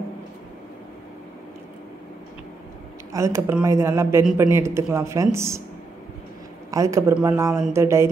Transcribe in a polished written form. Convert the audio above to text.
அதுக்கப்புறமா இதை நல்லா பிளெண்ட் பண்ணி எடுத்துக்கலாம் ஃப்ரெண்ட்ஸ். அதுக்கப்புறமா நான் வந்து டைரி